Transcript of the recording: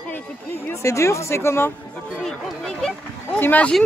C'est dur, c'est comment? C'est compliqué. T'imagines?